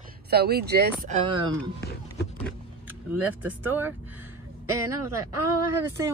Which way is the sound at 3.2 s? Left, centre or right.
Centre.